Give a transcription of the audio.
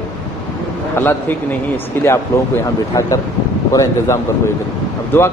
हालात ठीक नहीं, इसके लिए आप लोगों को यहाँ बिठाकर पूरा इंतजाम कर दो इधर। अब दुआ।